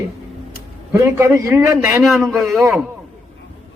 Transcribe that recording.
그러니까 1년 내내 하는 거예요.